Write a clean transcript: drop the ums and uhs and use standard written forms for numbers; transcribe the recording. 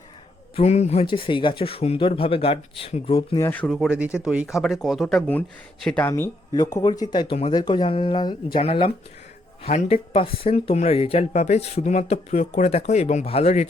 Pruning হয়েছে, সেই গাছে সুন্দরভাবে গাছ গ্রোথ নেওয়া শুরু করে দিয়েছে। তো এই খাবারে কতটা গুণ সেটা আমি লক্ষ্য করেছি, তাই তোমাদেরকেও জানালাম। 100% তোমরা রেজাল্ট পাবে, শুধুমাত্র প্রয়োগ করে দেখো এবং ভালো।